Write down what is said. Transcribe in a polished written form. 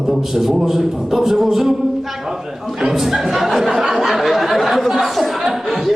Dobrze włoży pan. Dobrze włożył? Tak. Dobrze. Dobrze.